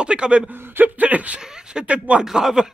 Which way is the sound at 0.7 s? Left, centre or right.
Right.